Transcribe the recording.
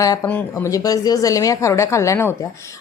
आपण म्हणजे बरेच दिवस झाले मी या खारोड्या खाल्ल्या नव्हत्या.